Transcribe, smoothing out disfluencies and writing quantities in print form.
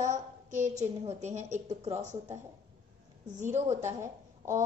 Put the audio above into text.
के चिन्ह होते हैं, एक तो क्रॉस होता है, जीरो होता है और।